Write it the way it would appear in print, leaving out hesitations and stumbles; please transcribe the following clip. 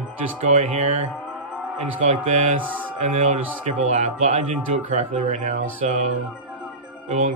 Just go right here and just go like this, and then it'll just skip a lap. But I didn't do it correctly right now, so it won't.